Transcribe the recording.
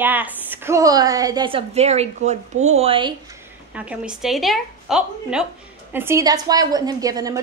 Yes, good. That's a very good boy. Now, can we stay there? Oh, nope. And see, that's why I wouldn't have given him a